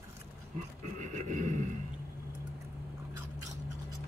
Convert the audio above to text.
(no speech)